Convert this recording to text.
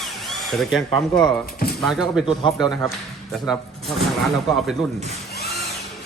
แต่ตะแกรงปั๊มก็บางเจ้าก็เป็นตัวท็อปแล้วนะครับ แต่สำหรับทางร้านเราก็เอาเป็นรุ่น